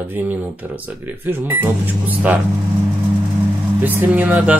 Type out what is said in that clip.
2 минуты разогрев. И жму кнопочку старт. То есть, если мне надо